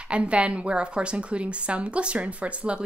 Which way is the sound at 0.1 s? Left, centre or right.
Right.